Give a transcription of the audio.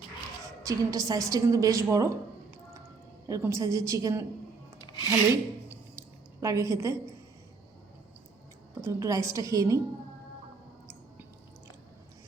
চিকেনটার সাইজটা কিন্তু বেশ বড়, এরকম সাইজের চিকেন ভালোই লাগে খেতে। প্রথমে একটু রাইসটা খেয়ে নিই।